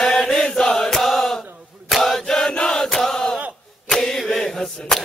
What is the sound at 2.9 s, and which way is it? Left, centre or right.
Battle cry, centre.